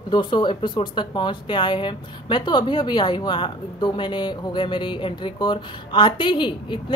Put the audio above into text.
200 episodes तक पहुंचते आए हैं। मैं तो अभी अभी आई हूँ, 2 महीने हो गए मेरी एंट्री को, और आते ही इतने।